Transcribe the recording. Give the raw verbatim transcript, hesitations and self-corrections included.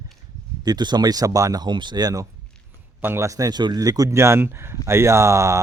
Dito sa may Savannah Homes. Ayan oh. Pang last na yun. So likod niyan ay ah,